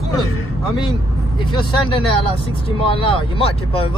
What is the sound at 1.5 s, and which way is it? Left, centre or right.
Speech, centre.